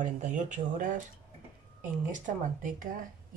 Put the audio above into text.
48 horas en esta manteca.